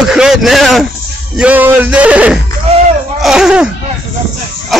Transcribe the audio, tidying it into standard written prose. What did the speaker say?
Quit now. You're almost there.